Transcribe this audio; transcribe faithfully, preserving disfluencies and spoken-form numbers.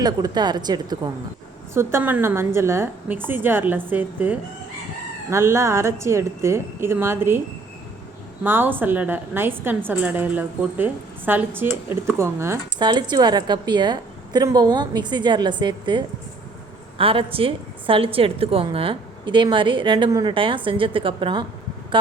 கொடுத்து அரைச்சி எடுத்துக்கோங்க. சுத்தம் பண்ண மஞ்சளை மிக்சி ஜாரில் சேர்த்து நல்லா அரைச்சி எடுத்து இது மாதிரி மாவு சல்லடை, நைஸ்கன் சல்லடையில் போட்டு சலிச்சு எடுத்துக்கோங்க. சலிச்சு வர கப்பியை திரும்பவும் மிக்சி ஜாரில் சேர்த்து அரைச்சி சலிச்சு எடுத்துக்கோங்க. இதே மாதிரி ரெண்டு மூணு டைம் செஞ்சதுக்கப்புறம்.